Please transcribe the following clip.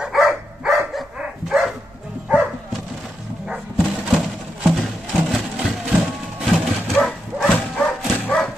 (no speech)